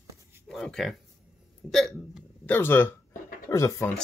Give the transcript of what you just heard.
Okay. There was a fun